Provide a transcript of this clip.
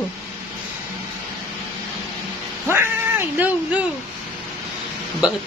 Ay, no, no. Bakit?